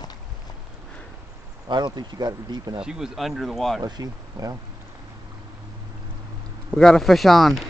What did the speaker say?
I don't think she got it deep enough. She was under the water. Was she? Well. We got a fish on.